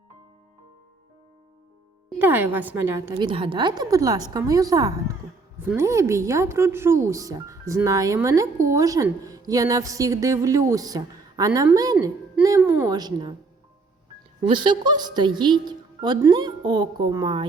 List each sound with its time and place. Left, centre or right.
2.1 s a woman's voice: centre
14.4 s a woman's voice: right